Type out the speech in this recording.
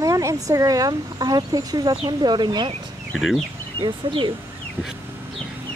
Me on Instagram. I have pictures of him building it. You do? Yes, I do.